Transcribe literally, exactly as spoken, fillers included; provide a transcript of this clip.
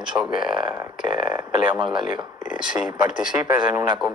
Que, que peleamos la liga. Si participes en una.